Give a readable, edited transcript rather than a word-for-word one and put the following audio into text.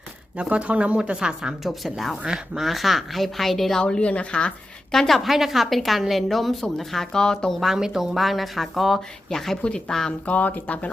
แล้วก็ท่องนะโมตัสสะสามจบเสร็จแล้วอ่ะมาค่ะ ให้ไพ่ได้เล่าเรื่องนะคะ การจับไพ่นะคะเป็นการ random สุ่มนะคะ ก็ตรงบ้างไม่ตรงบ้างนะคะ ก็อยากให้ผู้ติดตามก็ติดตามกัน